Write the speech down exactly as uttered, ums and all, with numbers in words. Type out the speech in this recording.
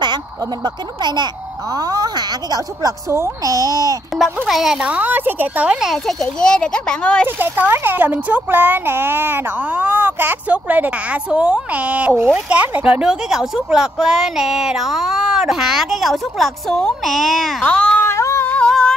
Bạn. Rồi mình bật cái nút này nè. Đó, hạ cái gầu xúc lật xuống nè. Mình bật nút này nè, đó, xe chạy tới nè, xe chạy ghe rồi các bạn ơi, xe chạy tới nè. Giờ mình xúc lên nè, đó, cát xúc lên được, hạ xuống nè. Ủi cát này, rồi đưa cái gầu xúc lật lên nè, đó, rồi hạ cái gầu xúc lật xuống nè. Trời ơi.